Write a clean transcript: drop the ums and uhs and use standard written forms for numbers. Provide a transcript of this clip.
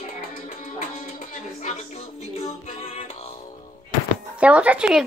That was actually a